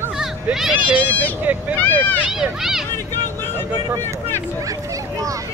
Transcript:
Big kick, Katie. Big kick, big kick, big kick. Way to go, Lily. Way to be aggressive.